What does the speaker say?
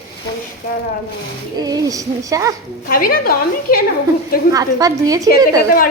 পরিষ্কার। ইস নিশা, খাবি না তো? আমি খেয়ে নেবো ঘুরতে ঘুরতে। হাত পা ধুয়েছিলি তো? খেতে খেতে।